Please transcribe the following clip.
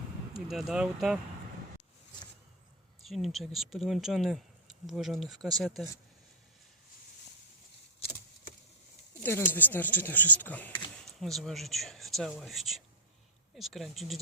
Idę do auta. Silniczek jest podłączony, włożony w kasetę. Teraz wystarczy to wszystko złożyć w całość i skręcić.